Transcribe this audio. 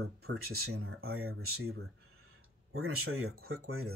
Purchasing our IR receiver. We're going to show you a quick way to